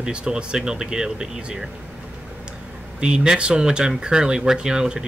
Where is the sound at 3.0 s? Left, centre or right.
Centre.